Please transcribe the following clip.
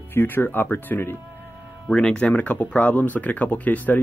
Future opportunity. We're going to examine a couple problems, look at a couple case studies.